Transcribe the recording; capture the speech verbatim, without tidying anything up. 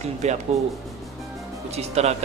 पे आपको कुछ इस तरह का।